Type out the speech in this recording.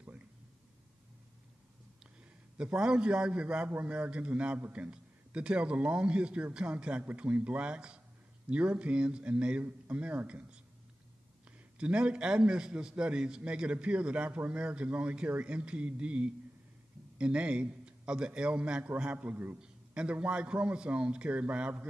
The Phylogeography of Afro-Americans and Africans details a long history of contact between blacks, Europeans, and Native Americans. Genetic admixture studies make it appear that Afro-Americans only carry mtDNA of the L macrohaplogroup, and the Y chromosomes carried by African